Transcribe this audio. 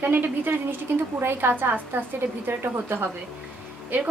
কারণ এটা ভিতরে জিনিসটা কিন্তু পুরাই কাঁচা, আস্তে আস্তে এটা ভিতরেটা হতে হবে। এরকম।